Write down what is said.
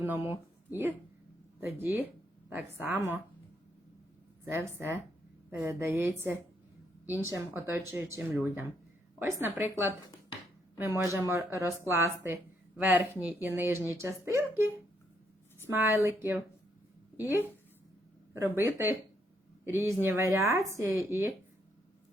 І тоді так само це все передається іншим оточуючим людям. Ось, наприклад, ми можемо розкласти верхні і нижні частинки смайликів і робити різні варіації і